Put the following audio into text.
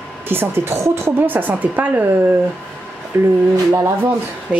Qui sentait trop trop bon, ça sentait pas la lavande. Mais